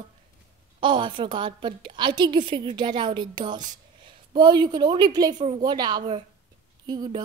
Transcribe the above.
Oh, I forgot, but I think you figured that out. It does. Well, you can only play for 1 hour. You know.